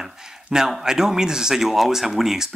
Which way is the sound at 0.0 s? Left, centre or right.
Centre.